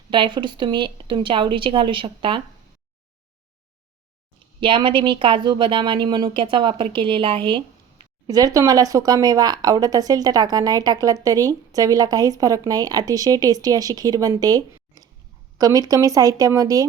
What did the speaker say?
Dry fruits तुम्ही तुमच्या आवडीचे घालू शकता. यामध्ये मी काजू, बदाम आणि मनुक्याचा वापर केलेला आहे. जर तुम्हाला सुकामेवा आवडत असेल तर टाका, नाही टाकलात तरी चवीला काहीच फरक नाही. अतिशय टेस्टी अशी खीर बनते. कमीत कमी साहित्यामध्ये.